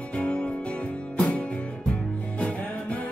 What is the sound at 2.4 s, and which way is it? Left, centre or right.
Music, left.